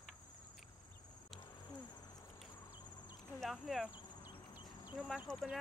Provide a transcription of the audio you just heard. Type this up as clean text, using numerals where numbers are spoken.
អ្នកគ្នាខ្ញុំបានហូបប៉ុណ្ណា។